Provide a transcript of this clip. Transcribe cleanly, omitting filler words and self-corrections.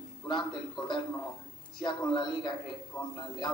Durante il governo sia con la Lega che con le